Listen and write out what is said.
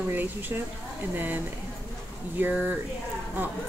Relationship, and then your